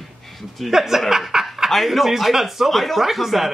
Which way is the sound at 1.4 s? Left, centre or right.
Centre.